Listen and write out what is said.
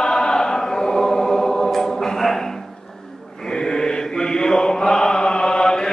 Che Dio.